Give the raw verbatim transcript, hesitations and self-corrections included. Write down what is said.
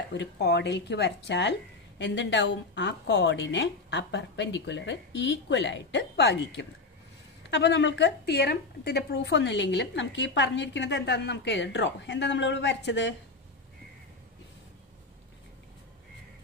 ഒരു കോഡിലേക്ക് വരച്ചാൽ എന്തുണ്ടാവും? ആ കോഡിനെ ആ പെർപെൻഡിക്കുലർ ഈക്വലായിട്ട് ഭാഗിക്കും. അപ്പോൾ നമ്മൾക്ക് തിയറത്തിന്റെ പ്രൂഫ് ഒന്നുമില്ലെങ്കിലും നമുക്ക് ഈ പറഞ്ഞിരിക്കുന്നത് എന്താണെന്ന് നമുക്ക് ഡ്രോ. എന്താ നമ്മളിവിടെ വരച്ചത്?